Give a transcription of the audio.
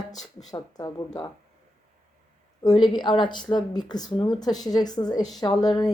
Çıkmış hatta burada. Öyle bir araçla bir kısmını mı taşıyacaksınız eşyalarını?